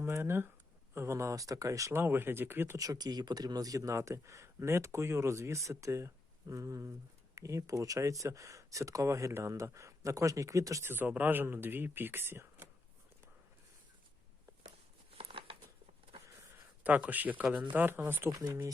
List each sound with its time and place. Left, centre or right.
0.0 s speech: right
0.9 s speech: right
1.9 s speech: right
2.7 s speech: right
6.5 s speech: right
10.8 s speech: right
16.8 s speech: right
17.4 s speech: centre
17.7 s speech: right
18.3 s speech: right